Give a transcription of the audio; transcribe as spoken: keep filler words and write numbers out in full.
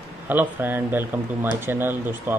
Hello friend, welcome to my channel. दोस्तों।